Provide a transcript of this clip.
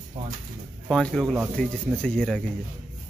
5 kilo. 5 kilo गुलाब थी, जिसमें से ये रह गई है।